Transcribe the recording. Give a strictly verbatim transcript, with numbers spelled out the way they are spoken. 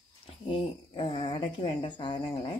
ഈ അടയ്ക്ക് വേണ്ട സാധനങ്ങൾ.